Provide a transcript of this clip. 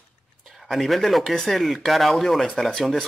A nivel de lo que es el car audio o la instalación de